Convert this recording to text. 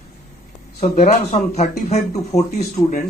So there are some 35 to 40 students.